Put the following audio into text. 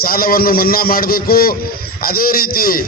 ಸಾಲವನ್ನು ಮನ್ನಾ ಮಾಡಬೇಕು. ಅದೇ ರೀತಿ.